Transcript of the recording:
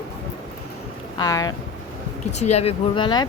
আর কিছু যাবে ভোরবেলায়।